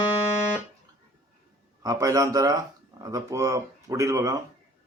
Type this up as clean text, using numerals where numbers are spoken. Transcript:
हा पहिला अंतरा. आता पुढील बघा.